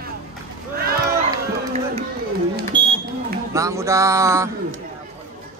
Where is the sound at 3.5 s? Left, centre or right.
Centre.